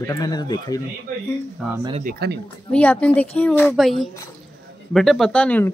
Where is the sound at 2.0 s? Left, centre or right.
Right.